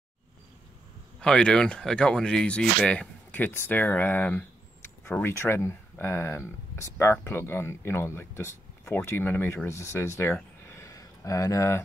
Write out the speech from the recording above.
How you doing? I got one of these eBay kits there for retreading a spark plug on, you know, like this 14mm as it says there, and